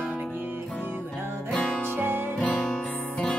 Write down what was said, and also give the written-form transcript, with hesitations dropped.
Gonna give you another chance.